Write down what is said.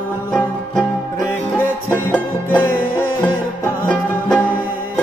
রেখেছি বুকের পাঁজরে।